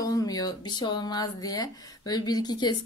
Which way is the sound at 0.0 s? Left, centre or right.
Centre.